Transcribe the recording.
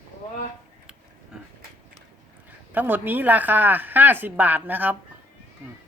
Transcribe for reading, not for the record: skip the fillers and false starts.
ทั้งหมดนี้ราคา 50 บาทนะครับ